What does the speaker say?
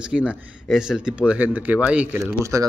Esquina. Es el tipo de gente que va ahí, que les gusta.